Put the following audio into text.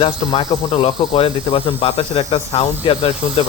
Just মাইক্রোফোনটা লক্ষ্য করেন, দেখতে পাচ্ছেন বাতাসের একটা সাউন্ডটি আপনারা শুনতে।